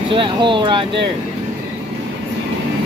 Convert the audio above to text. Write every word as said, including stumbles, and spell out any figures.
So that hole right there.